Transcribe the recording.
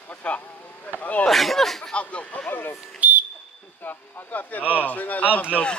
Out lo.